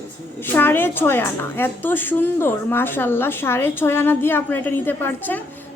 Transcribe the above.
6.5 আনা, এত সুন্দর মাশাল্লাহ। 6.5 আনা দিয়ে আপনারা এটা নিতে পারছেন।